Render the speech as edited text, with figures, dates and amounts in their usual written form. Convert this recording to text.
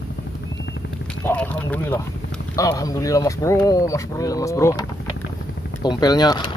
Alhamdulillah. Alhamdulillah Mas Bro, Mas Bro, Mas Bro. Tompelnya.